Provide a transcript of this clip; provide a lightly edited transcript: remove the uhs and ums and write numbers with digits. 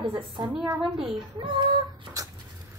Is it sunny or windy? No.